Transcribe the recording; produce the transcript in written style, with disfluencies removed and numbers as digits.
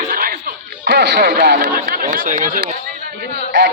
Cross হয়ে গেল। Cross হয়ে গেছে। এক।